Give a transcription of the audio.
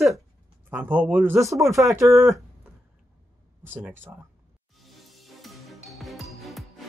That's it. I'm Paul Wooders. This is the Wood Factor. We'll see you next time.